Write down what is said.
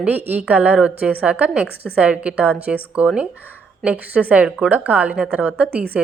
ఈ కలర్ వచ్చేసాక నెక్స్ట్ సైడ్కి టర్న్ చేసుకొని నెక్స్ట్ సైడ్ కూడా కాలిన తర్వాత తీసే.